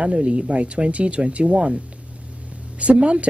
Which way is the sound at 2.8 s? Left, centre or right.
Right.